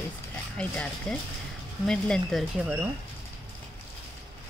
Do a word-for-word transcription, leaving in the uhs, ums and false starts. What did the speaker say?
ஹைட்டாக இருக்குது. Mid length வரைக்கும் வரும்.